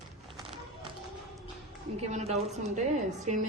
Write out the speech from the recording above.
ఇంకేమైనా డౌట్స్ ఉంటే స్క్రీన్.